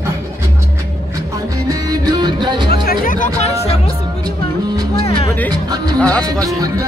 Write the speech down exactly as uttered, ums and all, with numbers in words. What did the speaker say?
Baka je ka kwashe musu kuɗi ba. Kuɗi? A za su kwashe.